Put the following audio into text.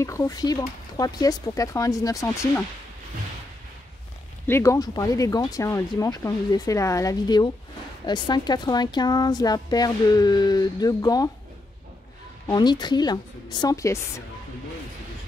Microfibre, 3 pièces pour 99 centimes. Les gants, je vous parlais des gants, tiens, dimanche quand je vous ai fait la vidéo. 5,95 la paire de gants en nitrile, 100 pièces.